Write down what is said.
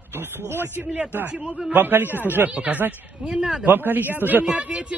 8 лет, Да. Почему вы Вам количество жертв показать? Не надо. Вам количество жертв. Вы мне ответили.